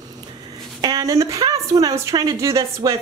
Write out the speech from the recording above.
And in the past, when I was trying to do this with